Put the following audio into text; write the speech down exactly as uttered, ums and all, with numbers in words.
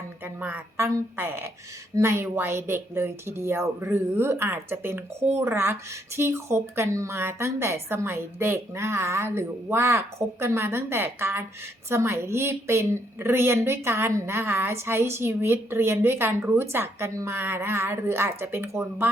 กันมาตั้งแต่ในวัยเด็กเลยทีเดียว หรืออาจจะเป็นคู่รักที่คบกันมาตั้งแต่สมัยเด็กนะคะ หรือว่าคบกันมาตั้งแต่การสมัยที่เป็นเรียนด้วยกันนะคะ ใช้ชีวิตเรียนด้วยกันรู้จักกันมานะคะ หรืออาจจะเป็นคนบ้าน